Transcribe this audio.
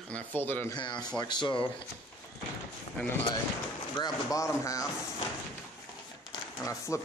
And I fold it in half like so. And then I grab the bottom half and I flip